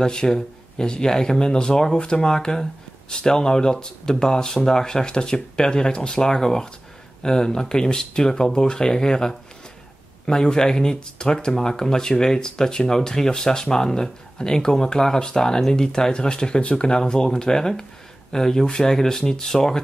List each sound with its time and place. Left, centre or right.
0.0 s speech: centre